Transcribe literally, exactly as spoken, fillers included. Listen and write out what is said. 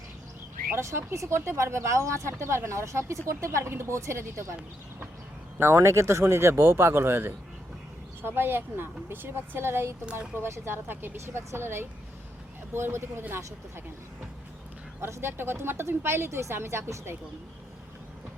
ওরা সব কিছু করতে পারবে, বাবা মা ছাড়তে পারবে না। ওরা সব কিছু করতে পারবে, কিন্তু বউ ছেড়ে দিতে পারবে। না, অনেকে তো শুনি যে বউ পাগল হয়ে যায়। সবাই এক না, বেশিরভাগ ছেলেরাই তোমার প্রবাসে যারা থাকে বেশিরভাগ ছেলেরাই বউয়ের প্রতি কোনোদিন আসক্ত থাকে না। ওরা শুধু একটা কথা, তোমারটা তুমি পাইলেই তো হয়েছে, আমি যা খুশি তাই করবো।